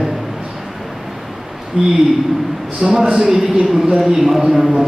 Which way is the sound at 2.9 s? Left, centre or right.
Right.